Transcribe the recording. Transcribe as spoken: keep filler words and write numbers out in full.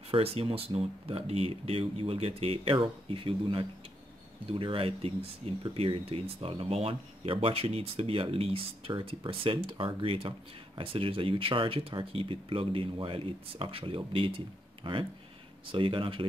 First, you must note that the, the you will get a error if you do not do the right things in preparing to install. Number one, your battery needs to be at least thirty percent or greater. I suggest that you charge it or keep it plugged in while it's actually updating. All right, so you can actually